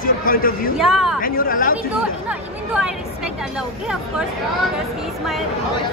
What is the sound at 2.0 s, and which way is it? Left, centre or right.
Speech, centre.